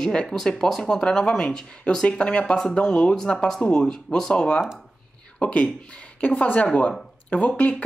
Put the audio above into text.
Que você possa encontrar novamente. Eu sei que está na minha pasta Downloads, na pasta Word. Vou salvar. Ok. O que eu vou fazer agora? Eu vou clicar.